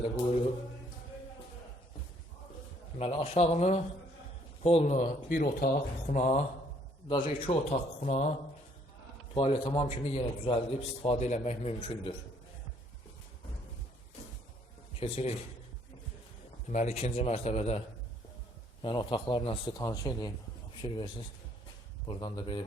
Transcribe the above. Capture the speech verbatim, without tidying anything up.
Qoyulub. Deməli, aşağını, polnu bir otaq, xuna, daja iki otaq xuna, tualet hamam kimi yenə düzəldib istifadə eləmək mümkündür. Keçirik. Deməli, ikinci mərtəbədə mən otaqlarla sizi tanış eləyim. Fikir versiniz. Buradan da belə.